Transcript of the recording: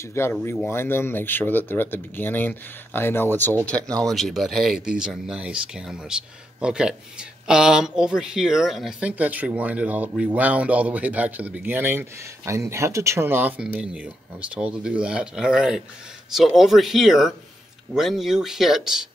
You've got to rewind them, make sure that they're at the beginning. I know it's old technology, but hey, these are nice cameras. Okay, over here, and I think that's rewound all the way back to the beginning. I have to turn off menu. I was told to do that. All right. So over here, when you hit